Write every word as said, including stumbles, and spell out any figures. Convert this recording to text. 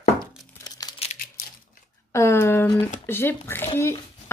Euh, j'ai pris...